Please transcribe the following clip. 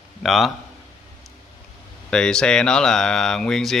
Đó. Thì xe nó là nguyên zin.